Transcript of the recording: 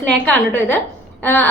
നെക്കാണ് കേട്ടോ ഇത്.